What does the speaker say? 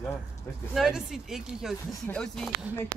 Ja, das ist Nein, das sieht eklig aus. Das sieht aus wie, ich möchte.